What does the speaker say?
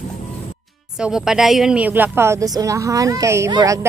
So mopadayon mi og lakaw dos unahan kay murag.